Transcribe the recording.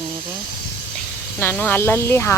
ನೀರು ನಾನು ಅಲ್ಲಲ್ಲಿ.